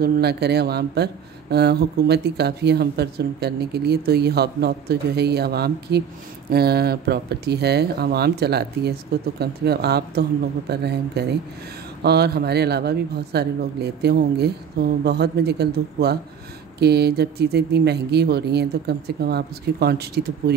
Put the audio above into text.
जुल्म ना करें अवाम पर। हुकूमत ही काफ़ी है हम पर जुल्म करने के लिए। तो ये हॉब नॉब तो जो है ये अवाम की प्रॉपर्टी है, अवाम चलाती है इसको, तो कम से कम आप तो हम लोगों पर रहम करें। और हमारे अलावा भी बहुत सारे लोग लेते होंगे। तो बहुत मुझे कल दुख हुआ कि जब चीज़ें इतनी महंगी हो रही हैं तो कम से कम आप उसकी क्वांटिटी तो पूरी।